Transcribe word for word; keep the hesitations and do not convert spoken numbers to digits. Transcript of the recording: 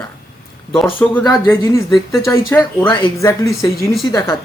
দর্শকরা যে জিনিস দেখতে চাইছে, ওরা এক্স্যাক্টলি সেই জিনিসই দেখাচ্ছে।